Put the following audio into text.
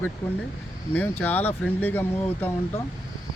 పెట్టుకోండి. మేము చాలా ఫ్రెండ్లీగా మూవ్ అవుతూ ఉంటాం.